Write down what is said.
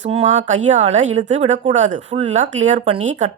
சும்மா கையால் இழுத்து விடக்கூடாது. ஃபுல்லாக கிளியர் பண்ணி கட்.